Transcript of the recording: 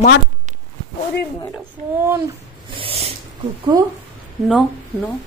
मार, अरे मेरा phone. Kuku no no.